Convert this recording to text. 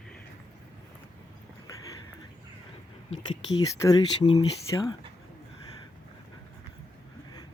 І такі історичні місця.